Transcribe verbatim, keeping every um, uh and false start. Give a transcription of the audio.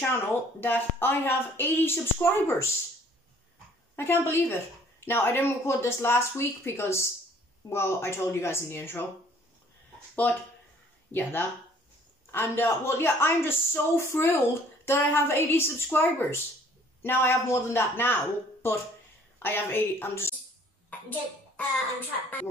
Channel that I have eighty subscribers. I can't believe it. Now, I didn't record this last week because, well, I told you guys in the intro. But, yeah, that. And, uh, well, yeah, I'm just so thrilled that I have eighty subscribers. Now, I have more than that now, but I have eighty, I'm just... Just, uh, I'm trying.